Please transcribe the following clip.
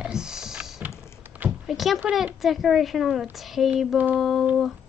I can't put a decoration on the table.